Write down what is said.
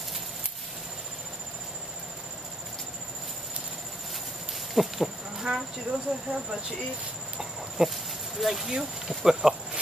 She doesn't help, but she eats. Like you. Well.